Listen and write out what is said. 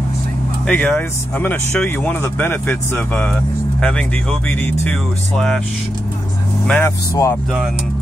Hey guys, I'm going to show you one of the benefits of having the OBD2 slash MAF swap done.